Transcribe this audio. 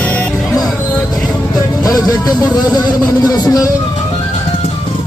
మన జక్కంపూడి రాజా గారు మన ముందుకు వస్తున్నారు.